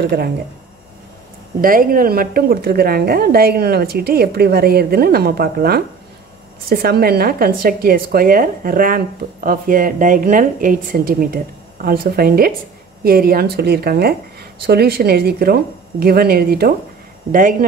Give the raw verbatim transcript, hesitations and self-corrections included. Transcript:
கொடுத்துருக்குறாங்க. டயக்னல் மட்டும் கொடுத்துருக்குறாங்க. டயக்னலை வச்சுக்கிட்டு எப்படி வரையிறதுன்னு நம்ம பார்க்கலாம். ஃபஸ்ட்டு சம் என்ன? Construct a square ramp of a diagonal eight centimetre, also find its ஏரியான்னு சொல்லியிருக்காங்க. சொல்யூஷன் எழுதிக்கிறோம். கிவன் எழுதிட்டோம். டயக்னல்.